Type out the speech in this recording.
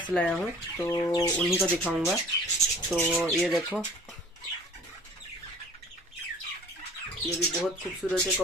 लाया हूँ, तो उन्हीं को दिखाऊंगा। तो ये देखो, ये भी बहुत खूबसूरत है।